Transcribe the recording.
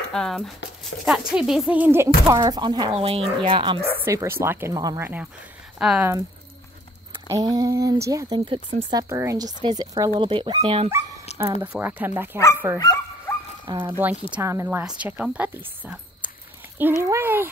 Got too busy and didn't carve on Halloween. Yeah, I'm super slacking mom right now. And yeah, then cook some supper and just visit for a little bit with them before I come back out for blankie time and last check on puppies. So anyway,